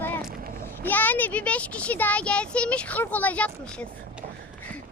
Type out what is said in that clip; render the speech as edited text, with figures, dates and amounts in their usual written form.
Yani bir 5 kişi daha gelseymiş 40 olacakmışız.